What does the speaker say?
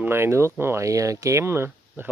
Hôm nay nước nó lại kém nữa.